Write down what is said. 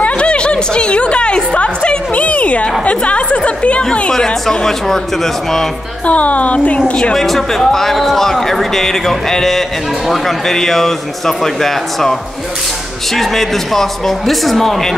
Congratulations to you guys. Stop saying me. It's us as a family. You put in so much work to this, Mom. Oh, thank you. She wakes up at 5 o'clock every day to go edit and work on videos and stuff like that. So she's made this possible. This is Mom. And